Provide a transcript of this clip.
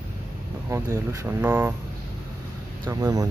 Lub hoob ces lub saum no, coj mej mus.